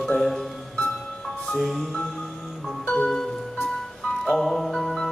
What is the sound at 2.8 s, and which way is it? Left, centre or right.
Music, left.